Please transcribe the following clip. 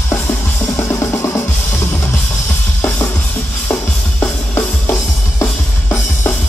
(no speech)